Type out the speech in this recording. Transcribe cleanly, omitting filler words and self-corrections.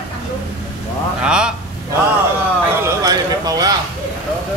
Đó. Có lửa bay mịt mù không?